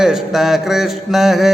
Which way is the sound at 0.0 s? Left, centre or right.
Centre.